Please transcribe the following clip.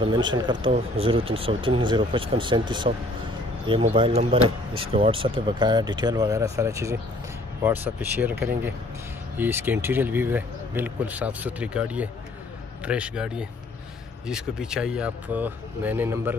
Mention करता हूँ 0303 055 3700, ये मोबाइल नंबर है। इस पर व्हाट्सएप पे बकाया डिटेल वगैरह सारा चीज़ें व्हाट्सएप पे शेयर करेंगे। ये इसके इंटीरियर व्यू है, बिल्कुल साफ़ सुथरी गाड़ी है, फ्रेश गाड़ी है। जिसको भी चाहिए आप, मैंने नंबर।